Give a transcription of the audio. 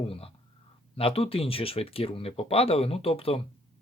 Руна. А тут інші швидкі руни попадали, ну тобто.